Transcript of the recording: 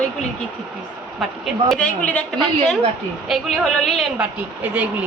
এইগুলি কি three piece বাটিকের? এই যে এইগুলি দেখতে পাচ্ছেন, এগুলি হলো লিলেন বাটিক। এই যে এগুলি।